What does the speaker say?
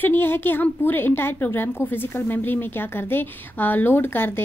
ये है कि हम पूरे इंटायर प्रोग्राम को फिजिकल मेमोरी में क्या कर दें, लोड कर दें।